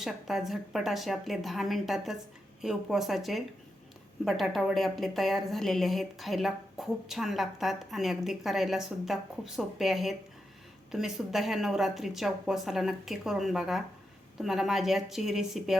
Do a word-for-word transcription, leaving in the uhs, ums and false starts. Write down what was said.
शकता, झटपट असे आपले दहा मिनटातच हे उपवासाचे बटाटा वडे आपले तयार झालेले आहेत. खायला खूप छान लागतात आणि अगदी करायलासुद्धा खूप सोपे आहेत. तुम्हीसुद्धा ह्या नवरात्रीच्या उपवासाला नक्की करून बघा. तुम्हाला माझी आजची ही रेसिपी.